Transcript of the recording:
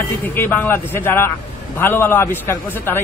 থেকেই বাংলাদেশে যারা ভালো ভালো আবিষ্কার করছে তারা।